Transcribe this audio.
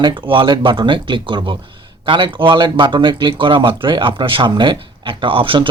Connect wallet বাটনে click করব। Connect wallet বাটনে ক্লিক করা মাত্রই আপনার সামনে একটা অপশন।